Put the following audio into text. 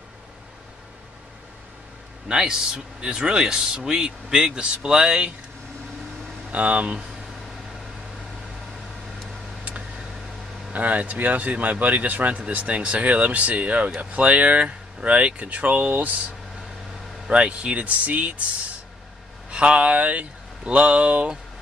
Nice. It's really a sweet big display. Alright, to be honest with you, my buddy just rented this thing. So here, let me see. Oh, we got player, right, controls, right, heated seats, high, low.